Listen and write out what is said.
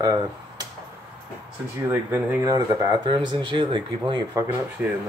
Since you like been hanging out at the bathrooms and shit, like people ain't fucking up shit and